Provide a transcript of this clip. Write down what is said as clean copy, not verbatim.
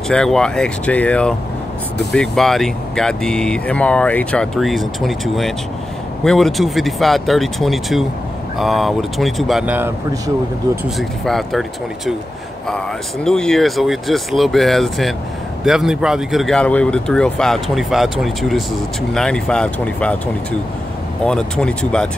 Jaguar XJL, the big body, got the MRR HR3s in 22 inch. Went with a 255 30 22 with a 22 by 9. Pretty sure we can do a 265 30 22. It's a new year, so we're just a little bit hesitant. Definitely probably could have got away with a 305 25 22. This is a 295 25 22 on a 22 by 10.